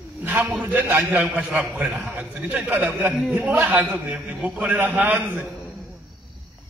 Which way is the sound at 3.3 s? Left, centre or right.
Centre.